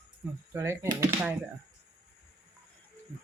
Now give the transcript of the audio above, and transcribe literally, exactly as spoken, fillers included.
อืมตัวเล็กเนี่ยไม่ใช่ด้วยอ่ะ